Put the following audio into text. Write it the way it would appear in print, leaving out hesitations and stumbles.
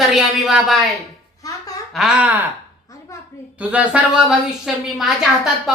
अंतर्यामी बाबा आहे. हा का? हा. अरे बापरे. तुझं सर्व भविष्य मी माझ्या हातात.